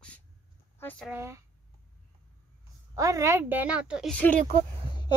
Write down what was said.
हंस रहे हैं और रेड है ना, तो इस वीडियो को।